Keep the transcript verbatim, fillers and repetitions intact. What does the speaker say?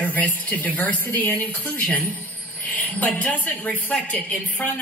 Service to diversity and inclusion, but doesn't reflect it in front.